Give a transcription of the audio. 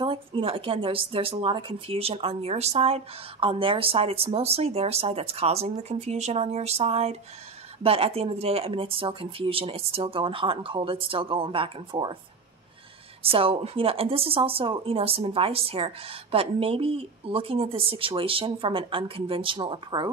Like, again, there's a lot of confusion on your side, on their side. It's mostly their side that's causing the confusion on your side. But at the end of the day, I mean, it's still confusion. It's still going hot and cold. It's still going back and forth. So, and this is also, some advice here, but maybe looking at this situation from an unconventional approach.